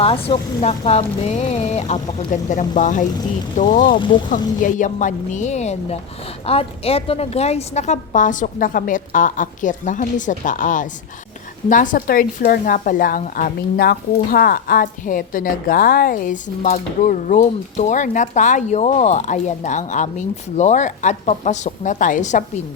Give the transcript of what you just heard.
Pasok na kami. Apakaganda ng bahay dito. Mukhang yayamanin. At eto na guys, nakapasok na kami at aakyat na kami sa taas. Nasa third floor nga pala ang aming nakuha. At heto na guys, magro-room tour na tayo. Ayan na ang aming floor at papasok na tayo sa pinto.